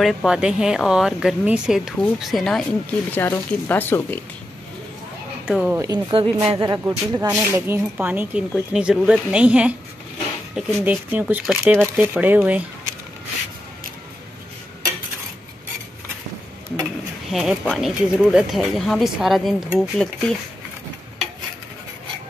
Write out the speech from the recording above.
बड़े पौधे हैं और गर्मी से धूप से ना इनकी बेचारों की बस हो गई थी, तो इनको भी मैं ज़रा गोटी लगाने लगी हूँ। पानी की इनको इतनी ज़रूरत नहीं है, लेकिन देखती हूँ कुछ पत्ते वत्ते पड़े हुए है, पानी की ज़रूरत है। यहाँ भी सारा दिन धूप लगती है।